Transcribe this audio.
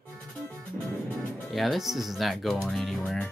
Yeah, this is not going anywhere.